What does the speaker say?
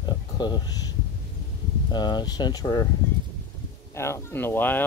Up close. Since we're out in the wild.